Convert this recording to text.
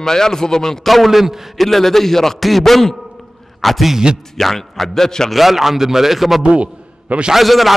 ما يلفظ من قول الا لديه رقيب عتيد، يعني عداد شغال عند الملائكة مضبوط. فمش عايز أنا.